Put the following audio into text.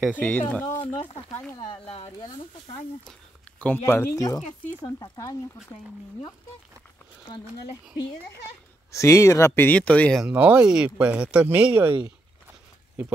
Que sí, pero no es tacaña, la Ariela no es tacaña. Compartió. Y hay niños que sí son tacaños, porque hay niños que cuando uno les pide. Sí, rapidito dije, no, y pues esto es mío y pues.